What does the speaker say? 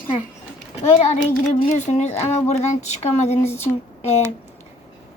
Heh. Böyle araya girebiliyorsunuz ama buradan çıkamadığınız için.